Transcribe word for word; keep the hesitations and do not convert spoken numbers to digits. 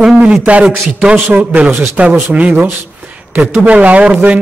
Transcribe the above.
Un militar exitoso de los Estados Unidos que tuvo la orden.